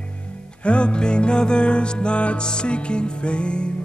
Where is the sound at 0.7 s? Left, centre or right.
Left.